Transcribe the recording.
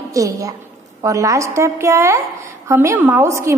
Area. और last step क्या है, हमें माउस की